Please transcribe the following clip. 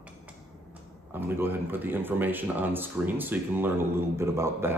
I'm gonna go ahead and put the information on screen so you can learn a little bit about that.